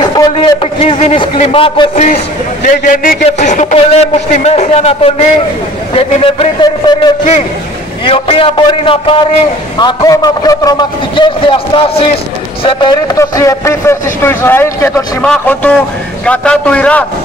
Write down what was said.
Πολύ επικίνδυνης κλιμάκωσης και γενίκευσης του πολέμου στη Μέση Ανατολή και την ευρύτερη περιοχή, η οποία μπορεί να πάρει ακόμα πιο τρομακτικές διαστάσεις σε περίπτωση επίθεσης του Ισραήλ και των συμμάχων του κατά του Ιράν.